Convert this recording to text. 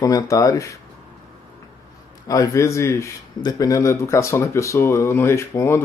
Comentários. Às vezes, dependendo da educação da pessoa, eu não respondo.